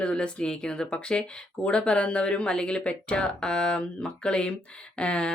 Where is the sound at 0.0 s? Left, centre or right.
Left.